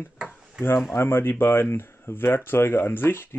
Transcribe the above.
Wir haben einmal die beiden Werkzeuge an sich, die